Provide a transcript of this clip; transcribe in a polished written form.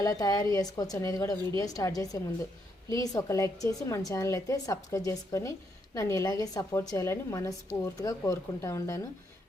ఎలా తయారు చేసుకోవచ్చు అనేది కూడా వీడియో స్టార్ట్ చేసే ముందు ప్లీజ్ ఒక లైక్ చేసి మన ఛానల్ అయితే సబ్స్క్రైబ్ చేసుకొని నన్ను ఇలాగే సపోర్ట్ చేయాలని మనస్ఫూర్తిగా కోరుకుంటా ఉన్నాను.